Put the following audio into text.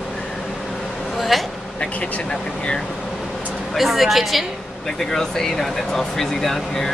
What? A kitchen up in here. This is a kitchen? Like the girls say, you know, that's all freezing down here.